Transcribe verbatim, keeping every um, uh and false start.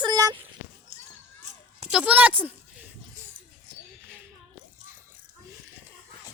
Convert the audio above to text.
Lan. Topunu atın.